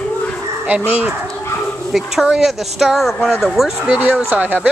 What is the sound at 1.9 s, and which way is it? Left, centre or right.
Speech, centre.